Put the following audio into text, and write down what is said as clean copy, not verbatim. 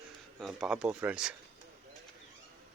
பார்ப்போம் ஃப்ரெண்ட்ஸ்.